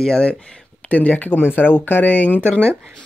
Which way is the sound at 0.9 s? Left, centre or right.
Left.